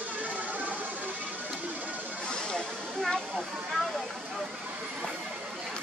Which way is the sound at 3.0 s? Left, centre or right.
Centre.